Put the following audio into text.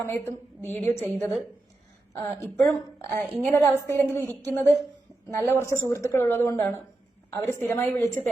സമയത്തും വീഡിയോ ചെയ്തത്. ഇപ്പോഴും ഇങ്ങനെ ഒരു അവസ്ഥയിലെങ്കിലും ഇരിക്കുന്നത് നല്ല കുറച്ച് സുഹൃത്തുക്കൾ ഉള്ളത് കൊണ്ടാണ്. അവർ സ്ഥിരമായി വിളിച്ച്.